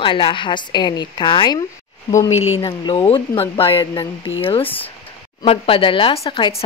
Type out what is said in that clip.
Alahas anytime, bumili ng load, magbayad ng bills, magpadala sa kahit.